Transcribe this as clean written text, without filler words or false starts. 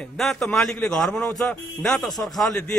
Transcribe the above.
न त मालिकले घर बनाउँछ, न त सरकारले।